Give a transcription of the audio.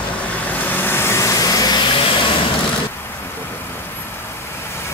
(no speech)